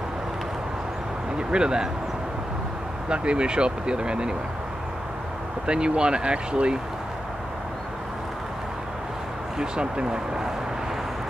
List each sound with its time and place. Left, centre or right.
1.5 s speech: centre
3.1 s speech: right
5.7 s speech: right
9.6 s speech: centre